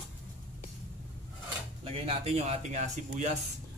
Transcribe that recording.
Lagay natin yung ating sibuyas.